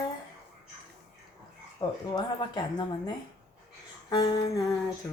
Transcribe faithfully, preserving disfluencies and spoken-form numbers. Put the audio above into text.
어, 이거 하나밖에 안 남았네. 하나, 둘.